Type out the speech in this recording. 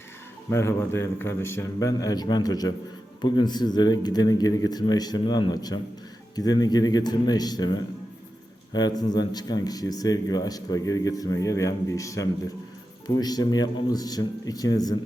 Merhaba değerli kardeşlerim, ben Ercüment Hoca. Bugün sizlere gideni geri getirme işlemini anlatacağım. Gideni geri getirme işlemi hayatınızdan çıkan kişiyi sevgi ve aşkla geri getirmeye yarayan bir işlemdir. Bu işlemi yapmamız için ikinizin